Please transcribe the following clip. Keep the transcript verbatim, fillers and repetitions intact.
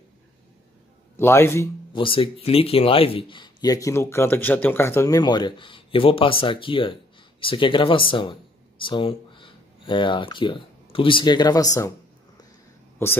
Live, você clica em live e aqui no canto aqui já tem um cartão de memória. Eu vou passar aqui, ó. Isso aqui é gravação, ó. São, é, aqui, ó. Tudo isso aqui é gravação. Você